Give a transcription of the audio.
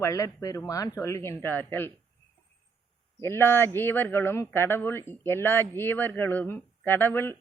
வள்ளற்பெருமான் சொல்கின்றார்கள். எல்லா ஜீவர்களும் கடவுள். எல்லா ஜீவர்களும் கடவுள்.